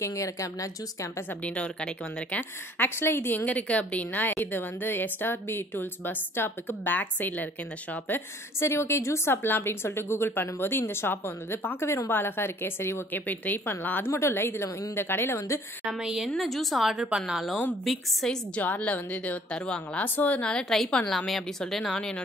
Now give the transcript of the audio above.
எங்கே இருக்கேன் அப்படின்னா ஜூஸ் கேம்பஸ் அப்படின்ற ஒரு கடைக்கு வந்திருக்கேன். ஆக்சுவலாக இது எங்கே இருக்குது அப்படின்னா இது வந்து SRP tools bus ஸ்டாப்புக்கு back சைடில் இருக்குது இந்த ஷாப்பு. சரி ஓகே ஜூஸ் சாப்பிட்லாம் அப்படின்னு சொல்லிட்டு கூகுள் பண்ணும்போது இந்த ஷாப் வந்தது. பார்க்கவே ரொம்ப அழகாக இருக்கே, சரி ஓகே போய் ட்ரை பண்ணலாம். அது மட்டும் இல்லை, இதில் இந்த கடையில் வந்து நம்ம என்ன ஜூஸ் ஆர்டர் பண்ணாலும் பிக் சைஸ் ஜாரில் வந்து இது தருவாங்களா. ஸோ அதனால ட்ரை பண்ணலாமே அப்படின்னு சொல்லிட்டு நானும் என்னோட